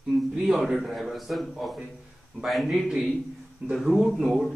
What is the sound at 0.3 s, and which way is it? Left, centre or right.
A man's voice, centre.